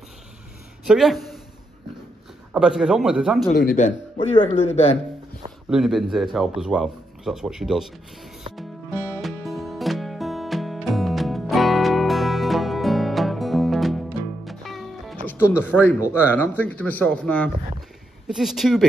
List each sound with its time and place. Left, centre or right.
0.8 s speech: centre
2.5 s speech: centre
3.5 s speech: left
5.7 s speech: centre
8.5 s music: centre
15.7 s a man's voice: centre